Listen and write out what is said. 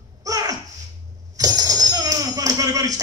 Ah! No, no, no, buddy, buddy, buddy.